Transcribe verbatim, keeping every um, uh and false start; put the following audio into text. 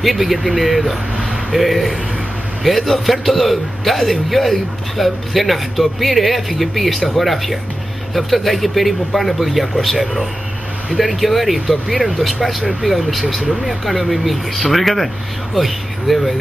Είπε για την εδώ. Ε, εδώ, φέρ το εδώ, τάδε, πουθενά. Το πήρε, έφυγε, πήγε στα χωράφια. Αυτό θα είχε περίπου πάνω από διακόσια ευρώ. Ήταν και βαρύ. Το πήραν, το σπάσαν, πήγαμε στην αστυνομία, κάναμε μήνυση. Το βρήκατε; Όχι, δεν.